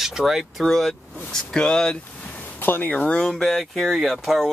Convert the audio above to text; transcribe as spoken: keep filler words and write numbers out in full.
Stripe through it, looks good. Plenty of room back here. You got power.